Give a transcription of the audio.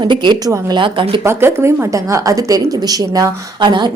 வந்து கேட்டுருவாங்களா? கண்டிப்பா கேட்கவே மாட்டாங்க. அது தெரிஞ்ச விஷயம் தான். ஆனா